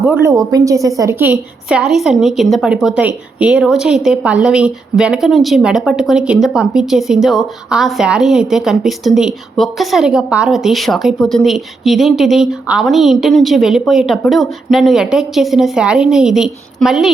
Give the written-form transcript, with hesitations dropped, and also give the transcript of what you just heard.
కబోర్డ్లో open చేసేసరికి శారీస్ అన్నీ కింద పడిపోతాయి. ఏ రోజైతే పల్లవి వెనక నుంచి మెడ పట్టుకుని కింద పంపించేసిందో ఆ శారీ అయితే కనిపిస్తుంది. ఒక్కసారిగా పార్వతి షాక్ అయిపోతుంది. ఇదేంటిది, అవని ఇంటి నుంచి వెళ్ళిపోయేటప్పుడు నన్ను అటాక్ చేసిన శారీనే ఇది, మళ్ళీ.